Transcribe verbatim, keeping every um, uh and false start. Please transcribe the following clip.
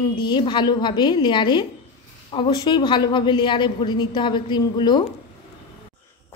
দিয়ে ভালোভাবে লেয়ারে, অবশ্যই ভালোভাবে লেয়ারে ভরে নিতে হবে ক্রিমগুলো।